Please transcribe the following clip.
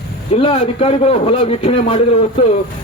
ಜಿಲ್ಲಾ ಅಧಿಕಾರಿಗಳು ಹೊಲ ವೀಕ್ಷಣೆ ಮಾಡಿದ್ರೆ ಹೊರತು.